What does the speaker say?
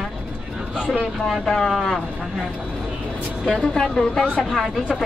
เซมอดอนะคะ เดี๋ยวทุกท่านดูใต้สะพานนี้จะเป็น